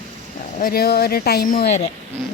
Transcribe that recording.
ഒരു ടൈം വരെ.